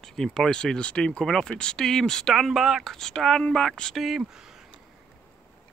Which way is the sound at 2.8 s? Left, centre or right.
Centre.